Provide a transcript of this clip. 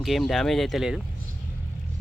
ఇంకేం డ్యామేజ్ అయితే లేదు.